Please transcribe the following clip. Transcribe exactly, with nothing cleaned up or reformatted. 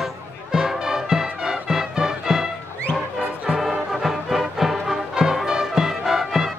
(no speech)